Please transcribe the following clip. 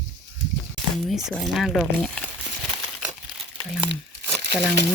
โอ้ยสวยมากดอกนี้ กำลัง